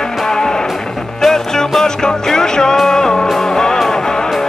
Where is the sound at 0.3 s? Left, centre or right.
Centre.